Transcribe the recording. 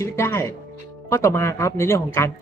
วิตได้ ข้อต่อมาครับในเรื่องของการ